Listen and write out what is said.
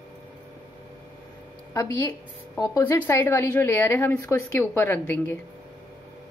अब ये opposite side वाली जो लेयर है हम इसको इसके ऊपर रख देंगे।